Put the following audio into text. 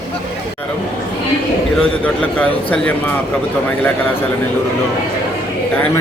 నమస్కారం. ఈరోజు దొడ్ల కౌసల్యమ్మ ప్రభుత్వ మహిళా కళాశాల నెల్లూరులో డైమండ్.